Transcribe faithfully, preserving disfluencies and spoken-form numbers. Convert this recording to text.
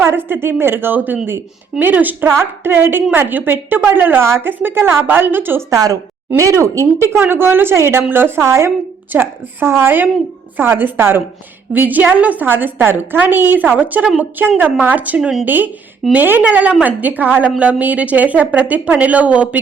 పరిస్థితి మెరుగవుతుంది. మీరు స్టాక్ ట్రేడింగ్ మరియు పెట్టుబడులలో ఆకస్మిక లాభాలను చూస్తారు. మీరు ఇంటి కొనుగోలు చేయడంలో సాయం సహాయం సాధిస్తారు, విజయాలను సాధిస్తారు. కానీ ఈ సంవత్సరం ముఖ్యంగా మార్చి నుండి మే నెలల మధ్య కాలంలో మీరు చేసే ప్రతి పనిలో ఓపిక.